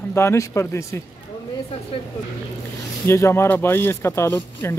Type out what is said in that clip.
दानिश परदेसी। ये जो हमारा भाई है इसका ताल्लुक इंडिया।